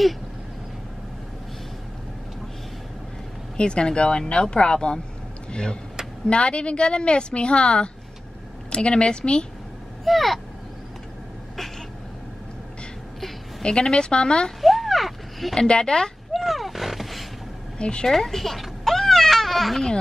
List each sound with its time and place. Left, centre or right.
3.5 s a woman's voice: left
10.0 s speech: centre
13.6 s a woman's voice: centre
14.6 s a sound: centre
15.5 s a woman's voice: left
16.3 s roaring cats: centre
17.7 s speech: left
18.0 s baby cry: centre